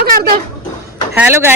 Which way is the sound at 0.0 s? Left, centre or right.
Right.